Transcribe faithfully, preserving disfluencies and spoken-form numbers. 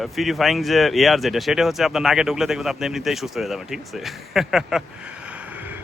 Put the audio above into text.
Purifying যে air যেটা, সেটা হচ্ছে আপনার নাকে ঢুকলে দেখবেন আপনি এমনিতেই সুস্থ হয়ে যাবেন, ঠিক আছে?